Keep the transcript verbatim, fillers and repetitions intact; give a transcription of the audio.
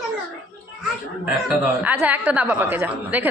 একটা দাও। আচ্ছা, একটা দাও বাবাকে, যা রেখে।